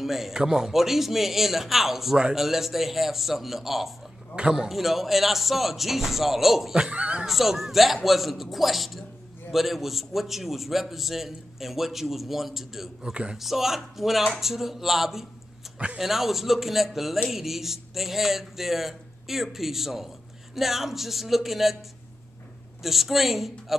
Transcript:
Man. Come on. Or these men in the house, right, unless they have something to offer. Come on. You know, and I saw Jesus all over you. So that wasn't the question, but it was what you was representing and what you was wanting to do. Okay. So I went out to the lobby, and I was looking at the ladies. They had their earpiece on. Now I'm just looking at the screen.